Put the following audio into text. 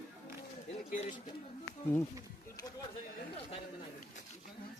ಇನ್ನು ಕೇರಿಷ್ಟ.